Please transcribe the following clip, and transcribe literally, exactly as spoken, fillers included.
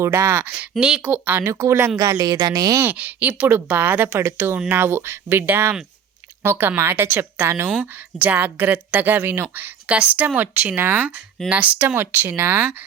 కూడా నీకు అనుకూలంగా లేదనే ఇప్పుడు బాధపడుతూ ఉన్నావు. బిడ్డ, ఒక మాట చెప్తాను, జాగ్రత్తగా విను. కష్టం వచ్చినా నష్టం వచ్చినా.